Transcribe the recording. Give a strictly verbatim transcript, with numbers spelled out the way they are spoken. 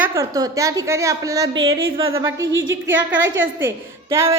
करतो, त्या ठिकाणी आपल्याला बेरीज, वजाबाकी ही जी क्रिया करायची असते, त्यावेळेस.